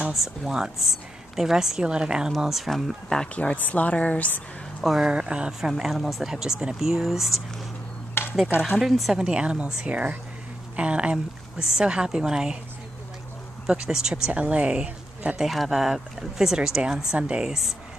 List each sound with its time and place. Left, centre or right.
0.1 s a woman's voice: centre
2.3 s speech: centre
3.3 s speech: left
5.0 s speech: centre
5.6 s a woman's voice: centre
8.1 s a sound: left
8.5 s a woman's voice: centre
9.2 s speech: right
10.8 s a woman's voice: right
13.7 s a woman's voice: centre
14.3 s a woman's voice: right
15.3 s a woman's voice: centre
17.5 s a woman's voice: centre